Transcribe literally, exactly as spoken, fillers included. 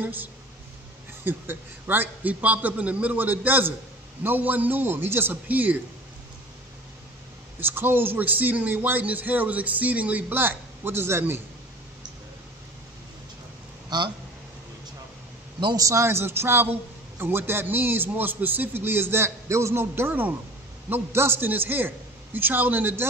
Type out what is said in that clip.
Right? He popped up in the middle of the desert. No one knew him. He just appeared. His clothes were exceedingly white and his hair was exceedingly black. What does that mean? Huh? No signs of travel. And what that means more specifically is that there was no dirt on him, no dust in his hair. You travel in the desert.